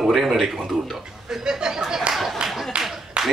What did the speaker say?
ஒரே மேடைக்கு வந்து விட்டோம்.